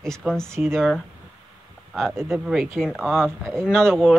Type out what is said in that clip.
Is considered the breaking of, in other words,